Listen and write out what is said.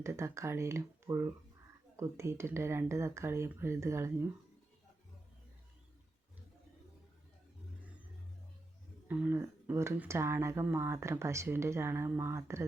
തക്കാളിയിലും പുഴു കുത്തിയിട്ടുണ്ട്. രണ്ട് തക്കാളിയും പിഴുത് കളഞ്ഞു. നമ്മൾ വെറും ചാണകം മാത്രം, പശുവിന്റെ ചാണകം മാത്രം.